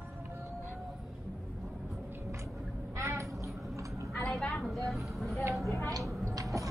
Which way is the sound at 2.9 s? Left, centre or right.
Right.